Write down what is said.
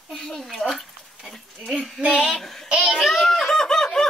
Joo. T. Ei.